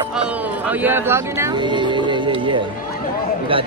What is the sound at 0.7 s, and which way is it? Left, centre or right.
A man's voice, centre.